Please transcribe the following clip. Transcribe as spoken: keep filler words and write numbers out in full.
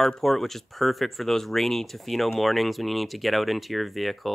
Carport, which is perfect for those rainy Tofino mornings when you need to get out into your vehicle.